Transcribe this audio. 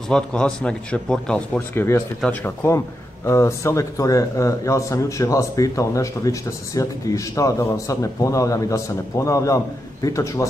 Zlatko Hasanagić je portal sportskevijesti.com. Selektore, ja sam jučer vas pitao nešto, vi ćete se sjetiti i šta, da vam sad ne ponavljam i da se ne ponavljam. Pitaću vas.